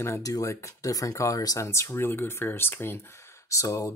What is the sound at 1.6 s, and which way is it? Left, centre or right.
Speech, left.